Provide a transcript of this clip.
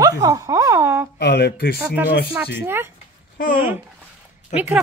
Oho! Ale pyszności. Prawda, że smacznie? O, Mikro.